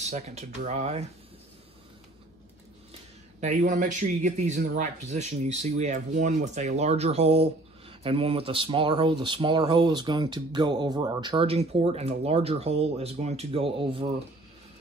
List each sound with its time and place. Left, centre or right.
0.0 s speech: right
3.3 s speech: right